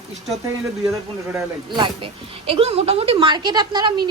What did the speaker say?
Store থেকে নিলে 2500 টাকা লাগবে। লাগবে। এগুলো মোটামুটি মার্কেট আপনারা।